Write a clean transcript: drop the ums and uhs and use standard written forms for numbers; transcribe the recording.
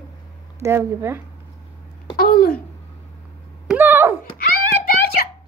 Dev gibi. Alın. No! Evet.